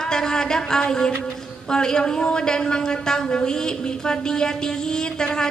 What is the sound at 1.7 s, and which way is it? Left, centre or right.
A woman's voice, centre.